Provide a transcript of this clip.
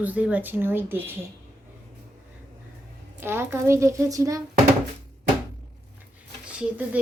বুঝতেই পারছি না ওই দেখে। এক আমি দেখেছিলাম, সে তো।